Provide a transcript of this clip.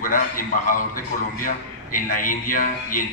Fuera embajador de Colombia en la India y en